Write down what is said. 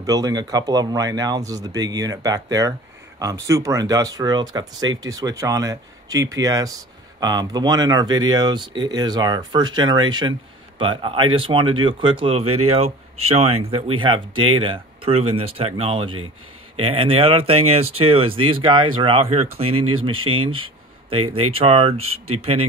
Building a couple of them right now. This is the big unit back there. Super industrial. It's got the safety switch on it, GPS. The one in our videos is our first generation, but I just wanted to do a quick little video showing that we have data proving this technology. And the other thing is too, is these guys are out here cleaning these machines. They charge depending